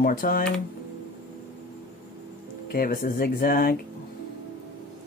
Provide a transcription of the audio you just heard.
More time. Gave us a zigzag.